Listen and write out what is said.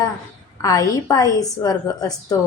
आईपायी स्वर्ग असतो.